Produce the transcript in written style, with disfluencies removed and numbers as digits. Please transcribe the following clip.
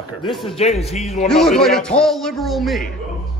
This is James. He's one of You look like a tall liberal me.